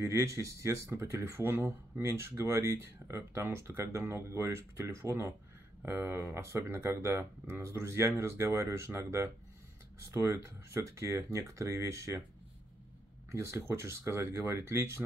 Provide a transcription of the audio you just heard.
Беречь, естественно, по телефону меньше говорить, потому что когда много говоришь по телефону, особенно когда с друзьями разговариваешь иногда, стоит все-таки некоторые вещи, если хочешь сказать, говорить лично.